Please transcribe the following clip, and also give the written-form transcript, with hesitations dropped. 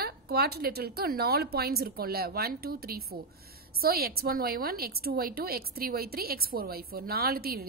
குவாட்ரிலேட்டரலுக்கு நாலு points இருக்கும்ல, 1 2 3 4. So x1 y1, x2 y2, x3 y3, x4 y4, நாலுத்தையும்.